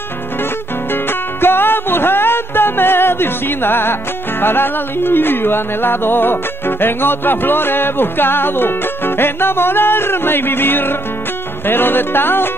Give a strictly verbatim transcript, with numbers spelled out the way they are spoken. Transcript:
Como urgente medicina para el alivio anhelado, en otras flores he buscado enamorarme y vivir, pero de tanto